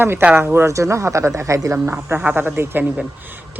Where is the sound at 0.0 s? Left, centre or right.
Right.